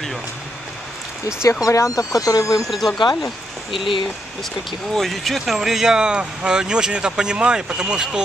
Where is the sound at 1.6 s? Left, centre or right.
Left.